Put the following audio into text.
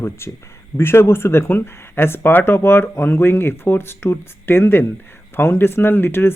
হচ্ছে। বিষয়বস্তু দেখুন, as part of our ongoing efforts to strengthen foundational literacy.